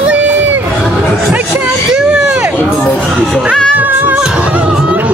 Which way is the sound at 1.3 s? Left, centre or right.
Right.